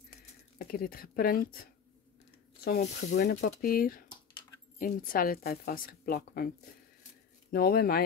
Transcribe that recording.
Ek het dit geprint, som op gewone papier en met sellotape vasgeplak, want naby my.